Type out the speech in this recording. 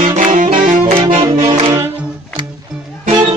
(no speech)